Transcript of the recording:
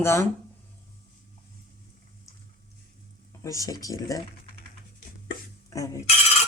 Bu şekilde. Evet.